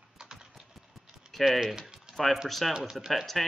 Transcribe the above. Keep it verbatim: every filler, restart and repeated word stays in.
Okay, five percent with the pet tank.